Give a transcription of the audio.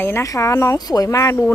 นะคะ น้องสวยมากดู